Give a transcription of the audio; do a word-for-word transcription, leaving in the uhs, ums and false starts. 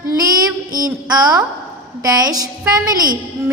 Live in a dash family.